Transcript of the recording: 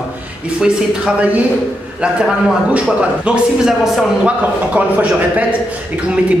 Il faut essayer de travailler latéralement à gauche ou à droite. Donc si vous avancez en ligne droite, encore une fois je répète, et que vous mettez